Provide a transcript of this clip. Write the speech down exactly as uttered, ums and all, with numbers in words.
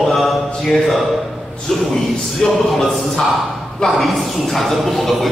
呢，接着质谱仪使用不同的磁场，让离子束产生不同的回。